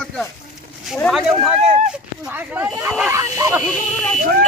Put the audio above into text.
उठा के, उठा के।